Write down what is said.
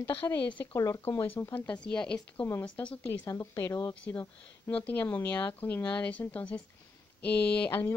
Ventaja de ese color, como es un fantasía, es que como no estás utilizando peróxido, no tiene amoníaco ni nada de eso, entonces al mismo